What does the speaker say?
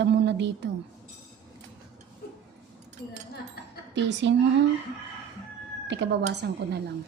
Muna dito. Tiisin mo ha. Teka, bawasan ko na lang.